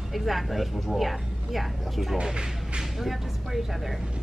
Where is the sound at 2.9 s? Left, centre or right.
Centre.